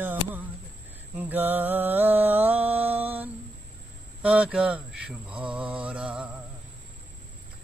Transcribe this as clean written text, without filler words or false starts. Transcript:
আমার গান আকাশ ভরা।